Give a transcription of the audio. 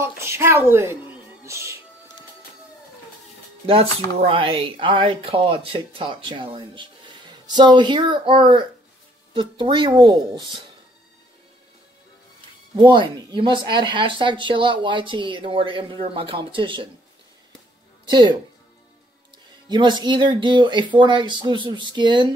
Challenge. That's right, I call a TikTok challenge. So here are the three rules. 1, you must add hashtag ChilloutYT in order to enter my competition. 2, you must either do a Fortnite exclusive skin.